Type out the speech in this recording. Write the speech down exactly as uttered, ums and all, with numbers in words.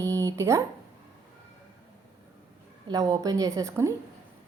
నీట్గా ఇలా ఓపెన్ చేసేసుకుని.